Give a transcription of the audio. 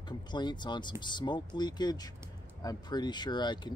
Complaints on some smoke leakage. I'm pretty sure I can